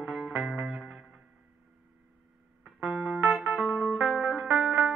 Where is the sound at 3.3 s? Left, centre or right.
Centre.